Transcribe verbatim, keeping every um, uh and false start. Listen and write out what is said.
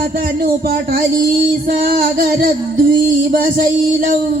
തനു പടലീ സാഗരദ്വീപശൈലം.